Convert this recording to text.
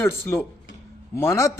లో మన.